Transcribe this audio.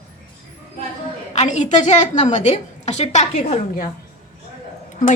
आणि इथं जे आहेत ना मध्ये असे टाके घालून घ्या.